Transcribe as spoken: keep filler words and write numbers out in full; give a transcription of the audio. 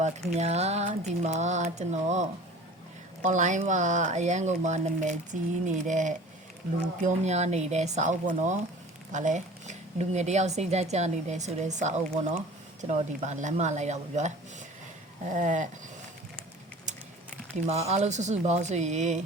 ပါခင်ဗျာဒီမှာကျွန်တော် online မှာအရမ်းကိုမှနာမည်ကြီးနေတဲ့လူပြောများနေတဲ့စာအုပ်ပေါ့နော်။ဘာလဲလူငယ်တယောက်စိတ်ဓာတ်ကျနေတယ်ဆိုတဲ့စာအုပ်ပေါ့နော်။ကျွန်တော်ဒီမှာလမ်းမလိုက်တော့ပြောအဲဒီမှာအားလုံးစုစုပေါင်းဆိုရင်။